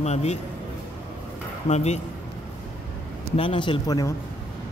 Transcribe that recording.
Mabi? Mabi? Nanang cellphone mo?